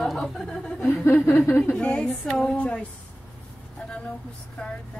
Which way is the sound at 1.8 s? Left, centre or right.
Centre.